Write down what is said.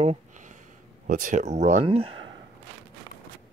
Let's hit run.